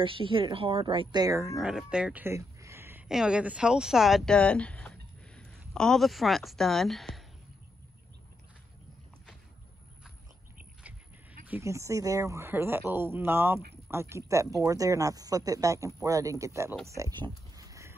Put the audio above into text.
She hit it hard right there and right up there too. Anyway, I got this whole side done. All the fronts done. You can see there where that little knob, I keep that board there and I flip it back and forth. I didn't get that little section.